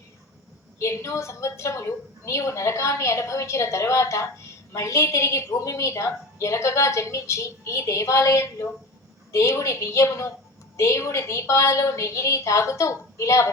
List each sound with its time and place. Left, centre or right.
0.8 s a woman's voice: left